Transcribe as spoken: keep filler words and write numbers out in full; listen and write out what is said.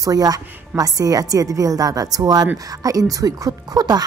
Sawi a, mahse a chet vel danah chuan a inchhuih khut khut a.